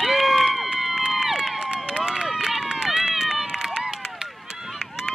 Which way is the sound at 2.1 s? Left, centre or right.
Centre.